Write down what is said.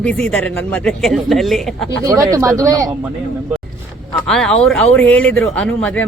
Busy ಇದ್ದಾರೆ ನನ್ನ ಮದುವೆ ಕೆಲಸದಲ್ಲಿ. ಈಗ ಇವತ್ತು ಮದುವೆ. ನಮ್ಮ ಮನೆಯ ಮೆಂಬರ್. ಅವ್ರು ಹೇಳಿದ್ರು, ಅನು ಮದ್ವೆ.